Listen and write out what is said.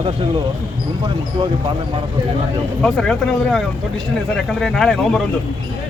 ಆದರ್ಶಗಳು ತುಂಬಾ ಮುಖ್ಯವಾಗಿ ಪಾಲನೆ ಮಾಡೋದು ಏನಂತ ಹೇಳ್ಬೋದು. ಹೌದು ಸರ್, ಹೇಳ್ತಾನೆ ಹೋದ್ರೆ ಒಂದು ದೊಡ್ಡ ಇಷ್ಟನೇ ಸರ್. ಯಾಕಂದರೆ ನಾಳೆ ನವೆಂಬರ್ 1.